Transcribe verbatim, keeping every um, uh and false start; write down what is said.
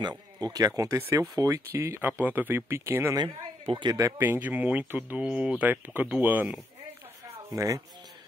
Não. O que aconteceu foi que a planta veio pequena, né? Porque depende muito do, da época do ano, né?